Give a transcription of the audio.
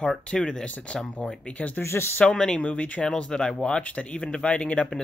Part 2 to this at some point, because there's just so many movie channels that I watch that even dividing it up into